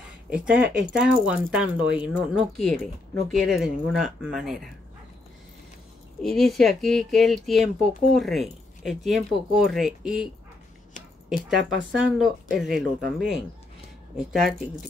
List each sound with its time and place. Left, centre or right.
0.3 s speech: centre
6.2 s speech: centre
11.4 s speech: centre
14.1 s speech: centre